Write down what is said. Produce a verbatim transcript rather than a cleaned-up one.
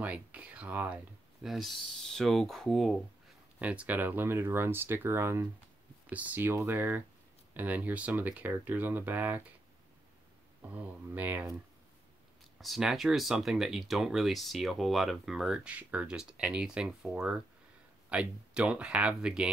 My god, that is so cool. And it's got a limited run sticker on the seal there. And then here's some of the characters on the back. Oh man. Snatcher is something that you don't really see a whole lot of merch or just anything for. I don't have the game.